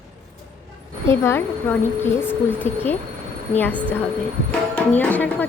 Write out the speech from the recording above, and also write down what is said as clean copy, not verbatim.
এবার রনিকে স্কুল থেকে নিয়ে আসতে হবে। নিয়ে আসার পর।